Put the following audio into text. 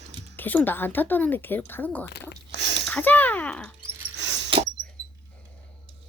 계속 나 안 탔다는데 계속 타는 것 같다. 가자!